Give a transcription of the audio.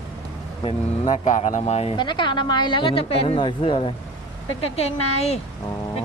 เป็นหน้ากากอนามัย เป็นหน้ากากอนามัยแล้วก็จะเป็น นั้นหน่อยเสื้อเลย เป็นกางเกงใน อ๋อ